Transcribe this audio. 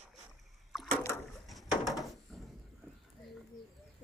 (no speech)